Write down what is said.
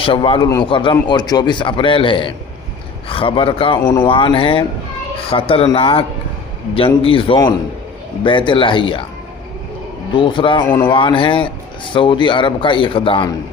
शव्वालुल मुकर्रम और 24 अप्रैल है। ख़बर का उन्वान है ख़तरनाक जंगी ज़ोन बैत लाहिया। दूसरा उन्वान है सऊदी अरब का इक़दाम।